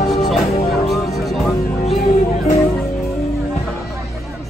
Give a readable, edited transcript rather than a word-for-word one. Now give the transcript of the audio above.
This is all forced. This is all forced.